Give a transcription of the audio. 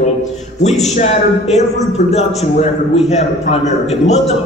We've shattered every production record we have at Primerica. In the month of